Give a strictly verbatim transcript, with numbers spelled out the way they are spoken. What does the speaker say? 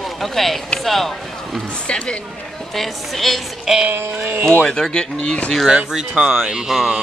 Okay, so Seven. This is A. Boy, they're getting easier every time, huh?